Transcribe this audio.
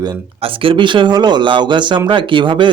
আজকের বিষয় হলো লাউ গাছ আমরা কিভাবে